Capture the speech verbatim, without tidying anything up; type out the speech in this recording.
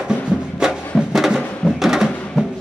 (no speech)